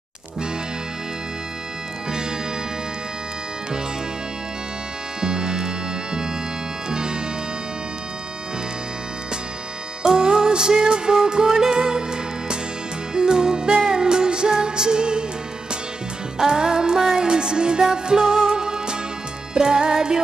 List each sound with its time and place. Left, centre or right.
5.2 s music: right
10.0 s music: right
16.3 s music: right
18.1 s music: centre